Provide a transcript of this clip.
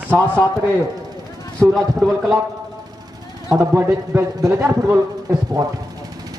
Saath saath re Suraj Football Club ondo Blazer Football Sport.